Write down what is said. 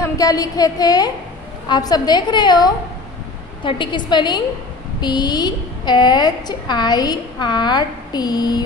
हम क्या लिखे थे, आप सब देख रहे हो? 30 की स्पेलिंग THIRTY।